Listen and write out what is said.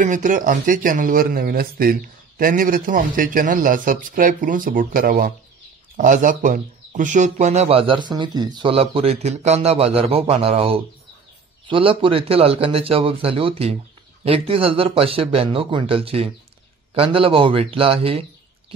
मित्र आमच्या चॅनलवर नवीन असतील त्यांनी प्रथम आमच्या चॅनलला सबस्क्राईब करून सपोर्ट करावा. आज आपण कृषी उत्पन्न बाजार समिती सोलापूर येथील कांदा बाजारभाव पाहणार आहोत. सोलापूर येथे लाल कांद्याची आवक झाली होती 31,592 क्विंटलची. कांद्याला भाव भेटला आहे.